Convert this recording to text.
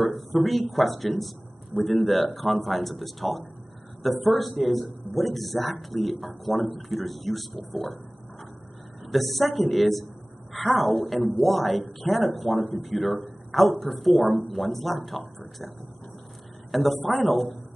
Three questions within the confines of this talk. The first is, what exactly are quantum computers useful for? The second is, how and why can a quantum computer outperform one's laptop, for example? And the final,